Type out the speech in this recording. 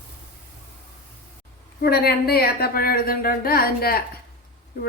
ഇവിടെ 2 ഏത്തപ്പഴം എടുത്തിട്ടുണ്ട്. അതിന്റെ.